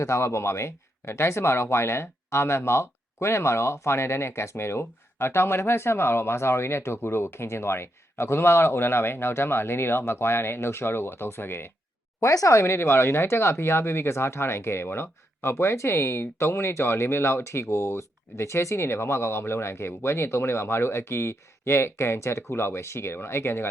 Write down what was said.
ကစားကွက်ပေါ်မှာပဲတိုက်စစ်မှာတော့ Højlund အာမတ်မောက်ကွင်းလယ်မှာတော့ Fernandes နဲ့ Casemiro တောင်ပံတစ်ဖက်ချက်မှာတော့ Mazraoui နဲ့ Doku တို့ကိုခင်းကျင်းသွားတယ်။ဂိုးသမားကတော့ Onana ပဲ။နောက်တန်းမှာ Lindelof မကွာယာနဲ့ Luke Shaw တို့ကိုအသုံးဆွဲခဲ့တယ်။ပွဲစမိနစ်တွေမှာတော့ United ကဖိအားပေးပြီးကစားထားနိုင်ခဲ့တယ်ပေါ့နော်။ပွဲချိန်3မိနစ်ကျော်4မိနစ်လောက်အထိကို Chelsea အနေနဲ့ဘာမှကောင်းကောင်းမလုပ်နိုင်ခဲ့ဘူး။ပွဲချိန်3မိနစ်မှာမာတိုအကီရဲ့ကန်ချက်တစ်ခုလောက်ပဲရှိခဲ့တယ်ပေါ့နော်။အဲ့ကန်ချက်က